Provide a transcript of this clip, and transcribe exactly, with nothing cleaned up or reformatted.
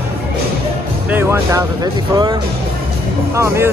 Big one thousand fifty-four. Oh, music.